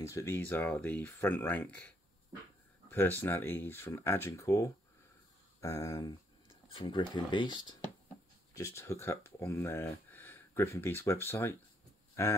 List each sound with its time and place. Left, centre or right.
0.0 s speech: centre